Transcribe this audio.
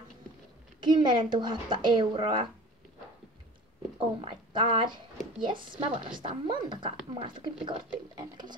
10 000 euroa. Oh my god. Yes, mä voin ostaa monta maastokymppikorttia. En mä kyllä.